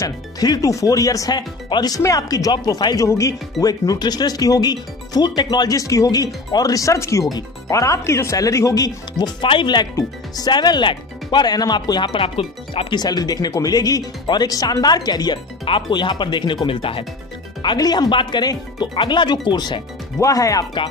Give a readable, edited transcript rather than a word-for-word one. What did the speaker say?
3 to 4 years है और इसमें आपकी जॉब प्रोफाइल जो होगी वो एक न्यूट्रिशनिस्ट की होगी, फूड टेक्नोलॉजिस्ट की होगी और रिसर्च की होगी। और आपकी जो सैलरी होगी वो 5 lakh to 7 lakh per annum आपको यहां पर आपकी सैलरी देखने को मिलेगी और एक शानदार कैरियर आपको यहां पर देखने को मिलता है। अगली हम बात करें तो अगला जो कोर्स है वह है आपका।